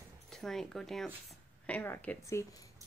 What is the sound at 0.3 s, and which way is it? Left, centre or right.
Speech, centre.